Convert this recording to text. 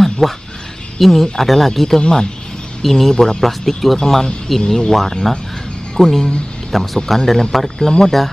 Wah, ini ada lagi teman. Ini bola plastik juga teman. Ini warna kuning. Kita masukkan dan lempar ke dalam wadah.